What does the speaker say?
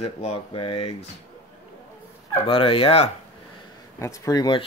Ziploc bags. But yeah, that's pretty much.